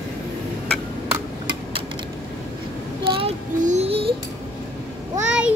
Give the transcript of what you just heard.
Daddy, why?